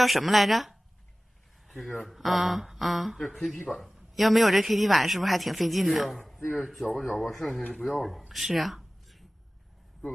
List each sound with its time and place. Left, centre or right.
0.0 s speech: centre
2.0 s speech: centre
8.3 s a sound: centre